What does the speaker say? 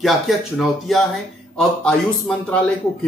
क्या क्या चुनौतियां हैं, अब आयुष मंत्रालय को।